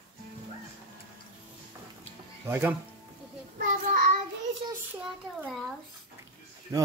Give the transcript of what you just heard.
You like them? Baba, are these a chanterelles? No,